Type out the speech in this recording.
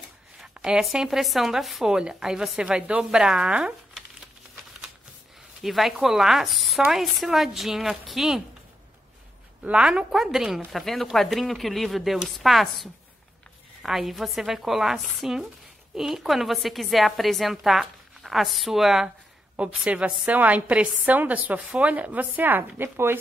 Essa é a impressão da folha. Aí, você vai dobrar e vai colar só esse ladinho aqui, lá no quadrinho. Tá vendo o quadrinho que o livro deu espaço? Aí, você vai colar assim e quando você quiser apresentar a sua observação, a impressão da sua folha, você abre. Depois,